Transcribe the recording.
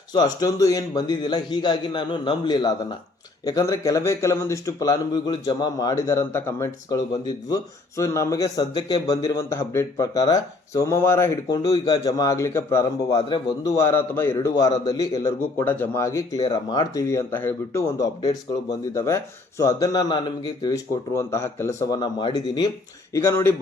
So ಅಷ್ಟೊಂದು ಏನ್ ಬಂದಿದ್ದಿಲ್ಲ, ಹೀಗಾಗಿ ನಾನು ನಂಬಲಿಲ್ಲ ಅದನ್ನ. ಯಾಕಂದ್ರೆ ಕೆಲವೊಂದಿಷ್ಟು ಫಲಾನುಭವಿಗಳು ಜಮಾ ಮಾಡಿದಾರಂತ ಕಮೆಂಟ್ಸ್ಗಳು ಬಂದಿದ್ವು. ಸೊ ನಮಗೆ ಸದ್ಯಕ್ಕೆ ಬಂದಿರುವಂತಹ ಅಪ್ಡೇಟ್ ಪ್ರಕಾರ ಸೋಮವಾರ ಹಿಡ್ಕೊಂಡು ಈಗ ಜಮಾ ಆಗ್ಲಿಕ್ಕೆ ಪ್ರಾರಂಭವಾದ್ರೆ ಒಂದು ವಾರ ಅಥವಾ 2 ವಾರದಲ್ಲಿ ಎಲ್ಲರಿಗೂ ಕೂಡ ಜಮಾ ಆಗಿ ಕ್ಲಿಯರ್ ಮಾಡ್ತೀವಿ ಅಂತ ಹೇಳ್ಬಿಟ್ಟು ಒಂದು ಅಪ್ಡೇಟ್ಸ್ಗಳು ಬಂದಿದ್ದಾವೆ. ಸೊ ಅದನ್ನ ನಾನು ನಿಮಗೆ ತಿಳಿಸ್ಕೊಟ್ಟಿರುವಂತಹ ಕೆಲಸವನ್ನ ಮಾಡಿದ್ದೀನಿ. ಈಗ ನೋಡಿ.